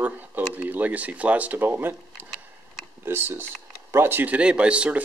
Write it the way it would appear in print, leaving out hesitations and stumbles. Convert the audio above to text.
Of the Legacy Flats development. This is brought to you today by Certified.